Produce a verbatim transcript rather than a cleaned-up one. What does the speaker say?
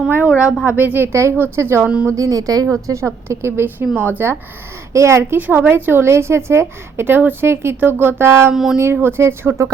সময় ওরা ভাবে যে এটাই হচ্ছে জন্মদিন, এটাই হচ্ছে সব থেকে বেশি মজা। এই আর কি, সবাই চলে এসেছে। এটা হচ্ছে কৃতজ্ঞতা মনির হচ্ছে ছোট।